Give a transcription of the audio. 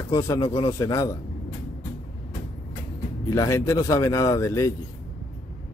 Cosas no conoce nada. Y la gente no sabe nada de leyes.